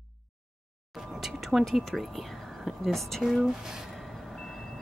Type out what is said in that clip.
2:23. It is 2.